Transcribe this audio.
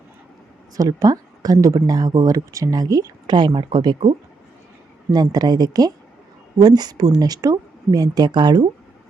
ಸ್ವಲ್ಪ ಕಂದು ಬಣ್ಣ ಆಗುವವರೆಗೂ ಚೆನ್ನಾಗಿ ಫ್ರೈ ಮಾಡ್ಕೋಬೇಕು. ನಂತರ ಇದಕ್ಕೆ 1 ಸ್ಪೂನ್ನಷ್ಟು ಮೆಂತ್ಯಕಾಳು.